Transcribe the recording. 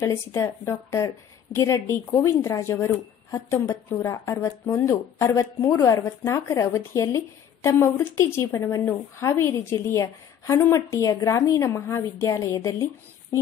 ಗಳಿಸಿದ ಡಾಕ್ಟರ್ ಗಿರಡ್ಡಿ ಗೋವಿಂದರಾಜ್ ಅವರು 1961, 63, 64ರ ಅವಧಿಯಲ್ಲಿ ತಮ್ಮ ವೃತ್ತಿ ಜೀವನವನ್ನು ಹಾವೇರಿ ಜಿಲ್ಲೆಯ ಹನುಮಟ್ಟಿಯ ಗ್ರಾಮೀಣ ಮಹಾವಿದ್ಯಾಲಯದಲ್ಲಿ.